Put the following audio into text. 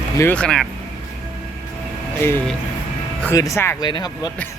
หรือขนาด ไอ้ คืนซากเลยนะครับรถ